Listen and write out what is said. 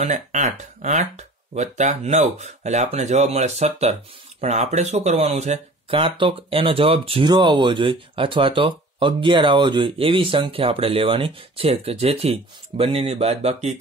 અને 8, 8 વત્તા 9 એટલે આપણે જવાબ મળે 17. પણ આપણે શું કરવાનું છે? કાં તો એનો જવાબ 0 આવવો જોઈએ અથવા તો 11 આવવો જોઈએ, એવી સંખ્યા આપણે લેવાની છે કે જેથી બંનેની બાદબાકી.